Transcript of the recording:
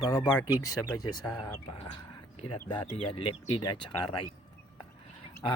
Mga markings naman niya sa paa. Kinat natin yan, left in at saka right.